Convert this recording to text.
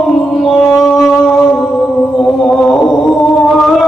الله.